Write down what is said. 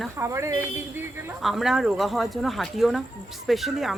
খাবারের এই দিক দিয়ে গেলাম। আমরা রোগা হওয়ার জন্য হাঁটিও না, স্পেশালি।